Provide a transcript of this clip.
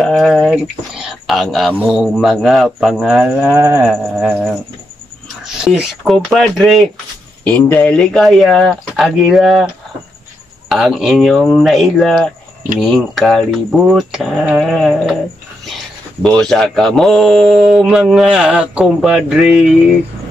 Ang among mga pangalan. Is compadre, Inday Ligaya, Agila, ang inyong naila ning kalibutan. Busa kamo mga kumpadre.